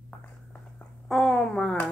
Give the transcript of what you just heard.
Oh my.